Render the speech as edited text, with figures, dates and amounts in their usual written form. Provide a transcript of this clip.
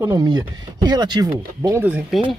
Economia e relativo bom desempenho.